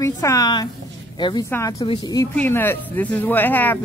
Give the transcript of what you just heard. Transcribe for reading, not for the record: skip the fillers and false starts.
Every time Talisha eat peanuts, this is what happens.